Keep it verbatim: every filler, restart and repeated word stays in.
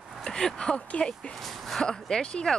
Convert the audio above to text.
Okay. Oh, there she goes.